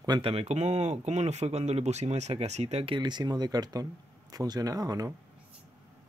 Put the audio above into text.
Cuéntame, ¿cómo nos fue cuando le pusimos esa casita que le hicimos de cartón? ¿Funcionaba o no?